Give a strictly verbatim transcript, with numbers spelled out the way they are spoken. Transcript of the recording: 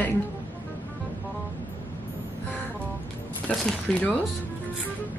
Das sind Fritos.